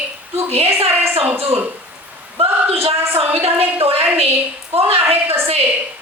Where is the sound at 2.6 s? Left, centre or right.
Right.